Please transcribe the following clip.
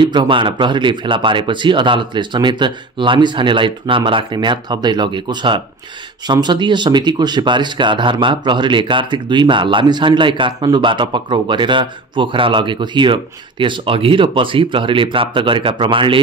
प्रमाण प्रहरीले फेला पारेपछि अदालतले समेत लामिछानेलाई थुनामा राख्ने म्याद थप्दै लगेको छ। संसदीय समितिको सिफारिसका आधारमा प्रहरीले कार्तिक 2 मा लामिछानेलाई काठमाडौँबाट पक्राउ गरेर पोखरा लगेको थियो। त्यसअघि र पछि प्रहरीले प्राप्त गरेका प्रमाणले।